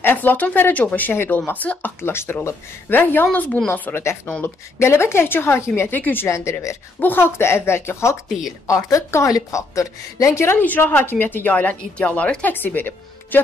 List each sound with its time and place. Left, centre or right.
0.0 s a woman's voice: left
5.9 s speech: left
6.2 s a woman's voice: left
7.0 s a woman's voice: left
8.3 s speech: centre
8.6 s a woman's voice: left
10.6 s speech: left